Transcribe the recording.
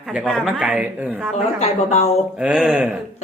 อยากออกกำลังกายเออ ออกกำลังกายเบา เออ